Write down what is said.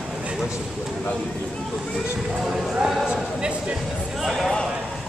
Alessio.